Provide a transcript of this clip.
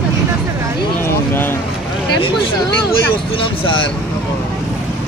Temples పోయి వస్తున్నాం sir.